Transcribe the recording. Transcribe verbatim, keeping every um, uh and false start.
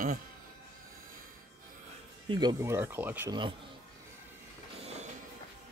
Uh, you go good with our collection, though.